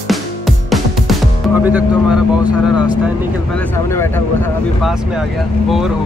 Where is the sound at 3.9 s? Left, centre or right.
Centre.